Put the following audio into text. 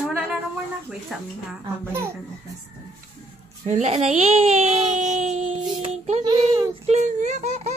Wala na, no more na. Wait sa amin ha. Pagbalikan o plaster. Wala na. Yay! Clap hands, clap.